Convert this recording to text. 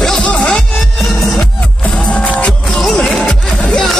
Your hands. Come on and clap your